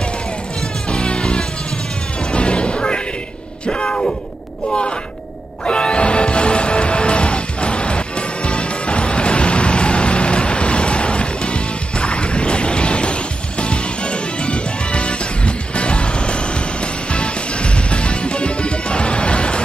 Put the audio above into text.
3, 2, 1.